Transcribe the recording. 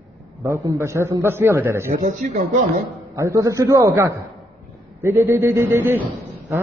باوکم بە شەرەفم بەس مێڵە دەرەچێت. ئێ چی بکەم کوا من؟ ئەی تۆزە بچە دواوە کاکە. دەی دەی دەی دەی دەی دەی دەی.